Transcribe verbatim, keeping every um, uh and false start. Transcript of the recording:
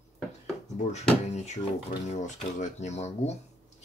Больше я ничего про него сказать не могу.